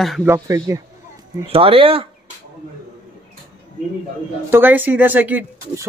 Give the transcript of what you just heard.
Block fail किया। शौर्य। तो guys सीधा सर्किट।